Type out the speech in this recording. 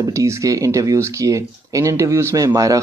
Celebrities के interviews किए। इन interviews में माहिरा।